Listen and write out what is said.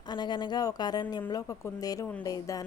అనగనగా ఒక అరణ్యంలో ఒక కుందేలు ఉండేది. దాని.